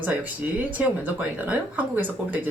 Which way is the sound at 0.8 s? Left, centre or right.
Right.